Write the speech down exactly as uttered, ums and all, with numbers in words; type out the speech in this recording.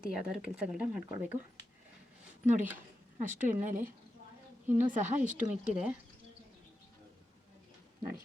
ಯಾವ್ದಾದ್ರು ಕೆಲಸಗಳನ್ನ ಮಾಡ್ಕೊಳ್ಬೇಕು. ನೋಡಿ, ಅಷ್ಟು ಎಣ್ಣೆಲಿ ಇನ್ನೂ ಸಹ ಇಷ್ಟು ಮಿಕ್ಕಿದೆ ನೋಡಿ.